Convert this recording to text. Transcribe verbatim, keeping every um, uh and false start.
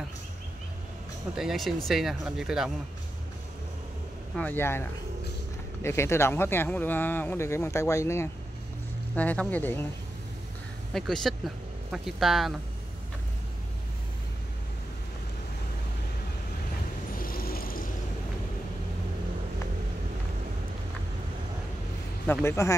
Nó tiện dán xê en xê nè, làm việc tự động nè. Nó là dài nè. Điều khiển tự động hết nha, không có, không có điều khiển bằng tay quay nữa nha. Đây hệ thống dây điện nè. Mấy cửa xích nè, Makita nè. Đặc biệt có hai.